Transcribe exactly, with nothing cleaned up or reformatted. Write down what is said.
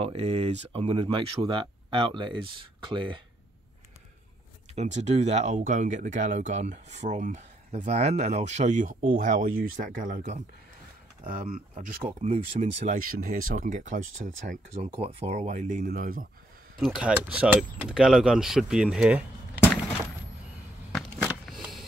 Is I'm gonna make sure that outlet is clear, and to do that I will go and get the Gallo gun from the van, and I'll show you all how I use that Gallo gun. Um, I've just got to move some insulation here so I can get closer to the tank because I'm quite far away leaning over. Okay, so the Gallo gun should be in here.